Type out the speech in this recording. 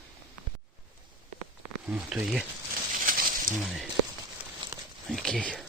О, то є. Ой, який.